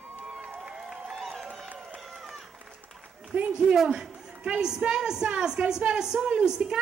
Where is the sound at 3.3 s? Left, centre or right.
Right.